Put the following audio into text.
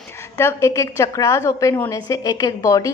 तब एक एक चक्रास ओपन होने से एक एक बॉडी।